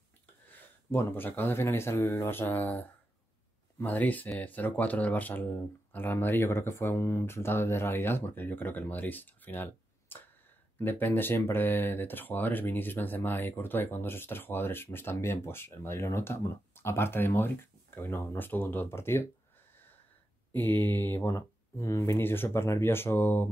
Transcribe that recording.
Bueno, pues acaba de finalizar el Barça Madrid, 0-4 del Barça al Real Madrid. Yo creo que fue un resultado de realidad, porque yo creo que el Madrid al final depende siempre de tres jugadores, Vinicius, Benzema y Courtois, y cuando esos tres jugadores no están bien, pues el Madrid lo nota. Bueno, aparte de Modric, que hoy no estuvo en todo el partido. Y bueno, Vinicius súper nervioso.